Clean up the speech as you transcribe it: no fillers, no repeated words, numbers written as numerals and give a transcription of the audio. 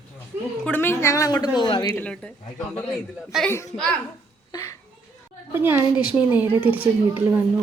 കുടുംബി, ഞങ്ങൾ അങ്ങോട്ട് പോവാ വീട്ടിലോട്ട്. അപ്പോൾ ഞാനും രശ്മിയും നേരെ തിരിച്ച് വീട്ടിൽ വന്നു.